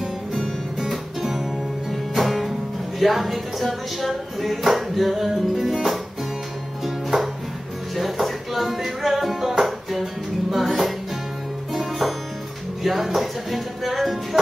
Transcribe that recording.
อยากให้เธอจำให้ฉันเหมือนเดิม อยากที่จะกลับไปเริ่มต้นกันใหม่ อยากที่จะให้เธอนั้น